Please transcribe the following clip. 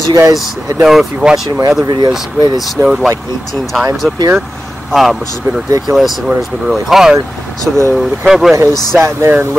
As you guys know, if you've watched any of my other videos, it has snowed like 18 times up here, which has been ridiculous, and winter's been really hard. So the Cobra has sat in there and